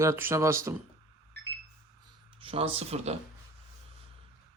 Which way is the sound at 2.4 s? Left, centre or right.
Centre.